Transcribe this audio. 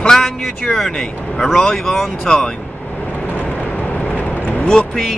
Plan your journey, arrive on time. Whoopee.